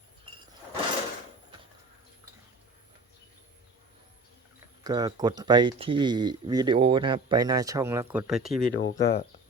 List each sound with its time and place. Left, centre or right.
4.8 s speech: centre
8.7 s speech: left